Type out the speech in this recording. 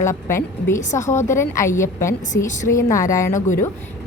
B Sahodaran Ayyappan, C Sreenarayana Guru.